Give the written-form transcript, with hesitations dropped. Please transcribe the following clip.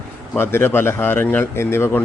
മധുര പലഹാരങ്ങൾ എന്നിവ കൊണ്ട്.